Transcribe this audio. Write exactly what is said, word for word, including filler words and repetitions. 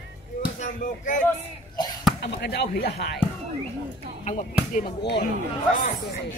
Ang makadaog hiyahay. Ang mapili mag-all.